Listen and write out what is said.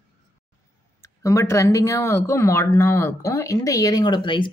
ரொம்ப ட்ரெண்டிங்காகவும் இருக்கும், மாடர்னாகவும் இருக்கும். இந்த இயரிங்கோட ப்ரைஸ்.